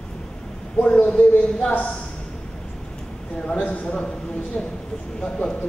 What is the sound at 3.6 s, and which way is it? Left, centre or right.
Speech, left.